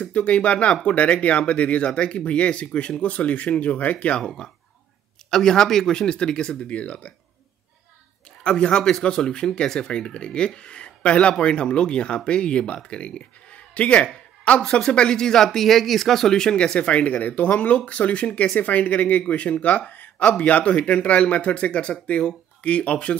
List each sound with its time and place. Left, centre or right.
0.0 s speech: left
5.3 s speech: centre; by 7.1 s left
8.5 s speech: left
14.0 s a sound: left
14.6 s speech: centre
19.9 s a sound: left
20.2 s speech: left